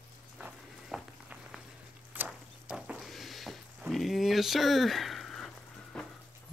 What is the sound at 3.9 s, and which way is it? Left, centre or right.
Speech, centre.